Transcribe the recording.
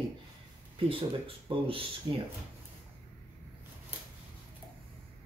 Piece of exposed skin.